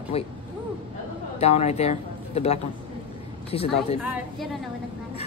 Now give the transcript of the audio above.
Wait. Down right there. The black one. She's adopted. I don't know.